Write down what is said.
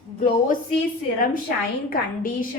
Glossy serum shine condition.